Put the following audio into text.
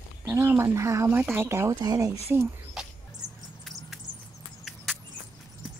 等我問下可唔可以帶狗仔嚟先。